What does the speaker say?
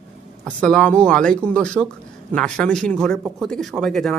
আসসালামু আলাইকুম দর্শক, নাসা মেশিন ঘরের পক্ষ থেকে সবাইকে জানা।